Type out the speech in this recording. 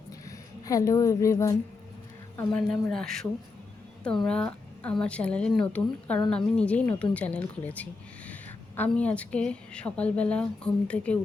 Hello everyone, আমার নাম রাসু। তোমরা আমার চ্যানেলে নতুন, কারণ আমি নিজেই নতুন চ্যানেল খুলেছি। আমি আজকে সকালবেলা ঘুম থেকে।